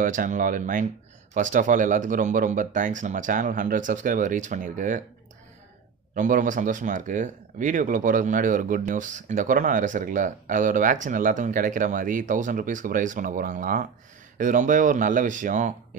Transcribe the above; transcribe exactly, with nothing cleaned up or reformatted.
Channel All in Mind. First of all எல்லாத்துக்கும் ரொம்ப ரொம்ப thanks. நம்ம channel hundred subscriber reach பண்ணியிருக்கு, ரொம்ப ரொம்ப சந்தோஷமாக இருக்குது. வீடியோக்குள்ளே போகிறதுக்கு முன்னாடி ஒரு குட் நியூஸ். இந்த கொரோனா வைரஸ் இருக்குல்ல, அதோட வேக்சின் எல்லாத்துக்கும் கிடைக்கிற மாதிரி தௌசண்ட் ருபீஸ்க்கு ப்ரைஸ் பண்ண போகிறாங்களாம். இது ரொம்பவே ஒரு நல்ல விஷயம்.